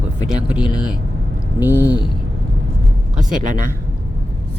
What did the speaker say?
เปิดไฟแดงพอดีเลย นี่ ก็เสร็จแล้วนะ